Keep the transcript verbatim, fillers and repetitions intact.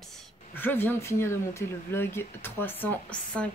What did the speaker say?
Je viens de finir de monter le vlog trois cent cinq.